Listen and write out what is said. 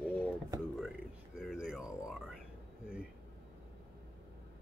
War Blu-rays. There they all are. See?